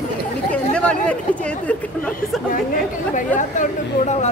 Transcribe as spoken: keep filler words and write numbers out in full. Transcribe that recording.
എനിക്ക് എന്റെ പണി തന്നെ ചെയ്ത് തീർക്കാനുള്ള സമയം. ഞങ്ങൾക്ക് വയ്യാത്തോണ്ട് കൂടെ.